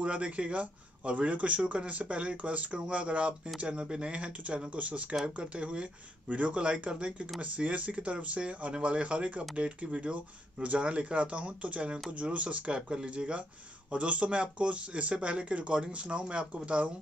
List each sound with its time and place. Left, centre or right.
0.0 s speech: right
3.5 s speech: right